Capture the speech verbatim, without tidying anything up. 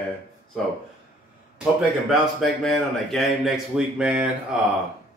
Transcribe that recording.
So hope they can bounce back, man, on that game next week, man. Uh,